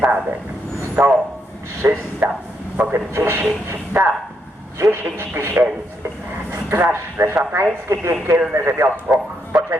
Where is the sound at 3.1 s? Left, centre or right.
Right.